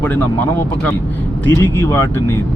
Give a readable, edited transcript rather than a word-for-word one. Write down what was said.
మన ఉపకరణ తిరిగి వాటిని.